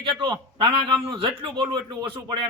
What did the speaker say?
કહેતો ટાણા ગામનું જેટલું બોલવું એટલું ઓછું પડે.